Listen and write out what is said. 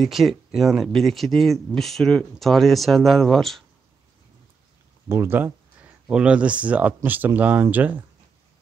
İki, yani bir iki değil, bir sürü tarihi eserler var burada. Oraları da size atmıştım daha önce.